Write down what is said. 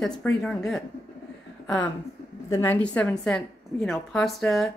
That's pretty darn good. The 97 cent, you know, pasta.